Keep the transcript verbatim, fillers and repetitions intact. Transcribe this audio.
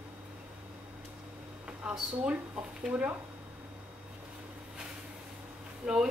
Azul oscuro. Lo